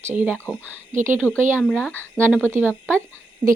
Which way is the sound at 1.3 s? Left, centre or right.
Left.